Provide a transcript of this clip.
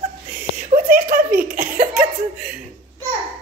وتيقه فيك.